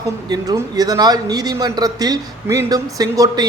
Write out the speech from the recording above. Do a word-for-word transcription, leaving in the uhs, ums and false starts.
என்றும், இதனால் நீதிமன்றத்தில் மீண்டும் செங்கோட்டையன்.